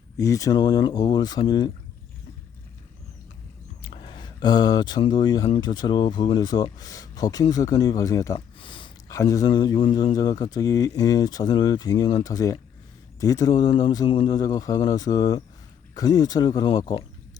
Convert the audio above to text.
2005년 5월 3일 청도의 한 교차로 부근에서 폭행 사건이 발생했다. 한 여성 운전자가 갑자기 차선을 변경한 탓에 뒤따라오던 남성 운전자가 화가 나서 그녀의 차를 가로막고.